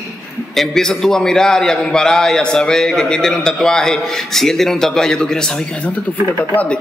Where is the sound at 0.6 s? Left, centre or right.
Centre.